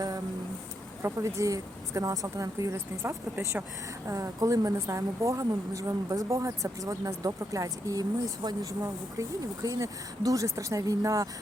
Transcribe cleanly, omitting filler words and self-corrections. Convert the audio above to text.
Проповіді з каналу Салтаненко Юлія Станіслав про те, що коли ми не знаємо Бога, ми живемо без Бога, це призводить нас до прокляття. І ми сьогодні живемо в Україні. В Україні дуже страшна війна.